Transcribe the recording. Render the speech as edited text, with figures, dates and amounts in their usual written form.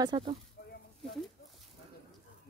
Satu.